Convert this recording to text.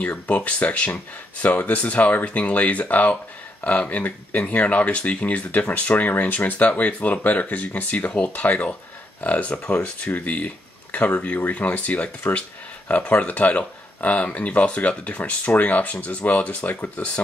Your book section. So this is how everything lays out in here, and obviously you can use the different sorting arrangements. That way it's a little better because you can see the whole title as opposed to the cover view where you can only see like the first part of the title. And you've also got the different sorting options as well, just like with the